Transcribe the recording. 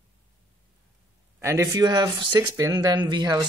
And if you have 6 pin, then we have a